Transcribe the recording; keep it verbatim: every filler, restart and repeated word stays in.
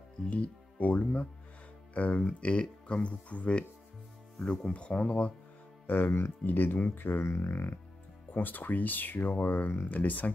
Lee Holm. Euh, et comme vous pouvez le comprendre, euh, il est donc euh, construit sur euh, les cinq